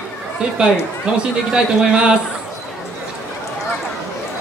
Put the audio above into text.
精一杯楽しんでいきたいと思います。